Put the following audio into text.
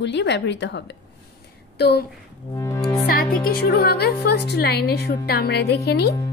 ব্যবহৃত হবে। তো সা থেকে শুরু হবে। ফার্স্ট লাইনের সুরটা আমরা দেখে নিই।